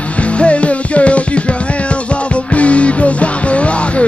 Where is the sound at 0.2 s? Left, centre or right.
Left.